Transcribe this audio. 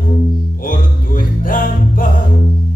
Por tu estampa.